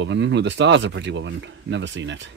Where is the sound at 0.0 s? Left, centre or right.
Right.